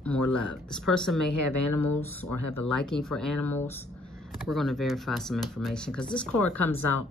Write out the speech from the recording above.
More love. This person may have animals or have a liking for animals. We're going to verify some information because this card comes out.